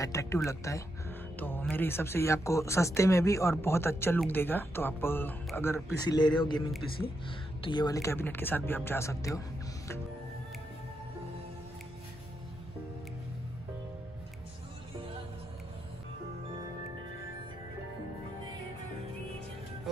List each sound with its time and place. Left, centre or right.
0.0 s speech: centre